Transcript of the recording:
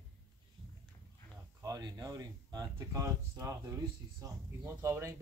کاری نوریم. من تو کار سراغ دوری سیسان. ایمان تا بریم.